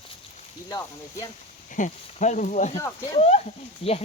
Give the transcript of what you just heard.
ผีหลอกเลยเซียน ผีหลอกเซียน เซียน